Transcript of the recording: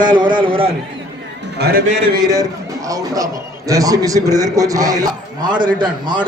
ஒரு ஆள், ஒரு ஆள். அருமையான வீரர். Just miss brother, coach. மாடு ரிட்டர்ன், மாடு.